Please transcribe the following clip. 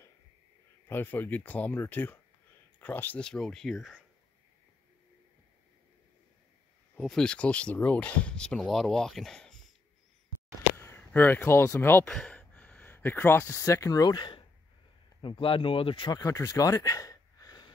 Probably for a good kilometer or two. Across this road here. Hopefully it's close to the road. It's been a lot of walking. All right, calling some help. I crossed the second road. I'm glad no other truck hunters got it.